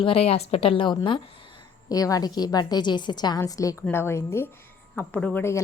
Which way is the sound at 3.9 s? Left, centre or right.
Left.